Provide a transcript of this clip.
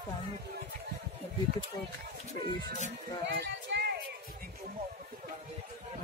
Family, the beautiful creation of God.